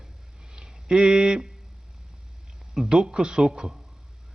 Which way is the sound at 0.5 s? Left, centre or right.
Centre.